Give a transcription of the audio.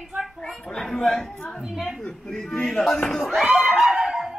3-3.